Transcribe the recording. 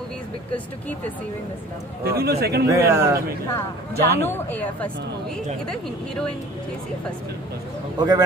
Movies because to keep receiving this love. తెలుగులో second movie అనుకుంటా మీకు. Janu first movie ఇది, హీరోయిన్ చేసి ఫస్ట్. ఓకే.